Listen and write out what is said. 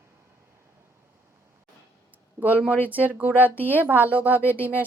গোলমরিচের গুঁড়া দিয়ে ভালোভাবে ডিমের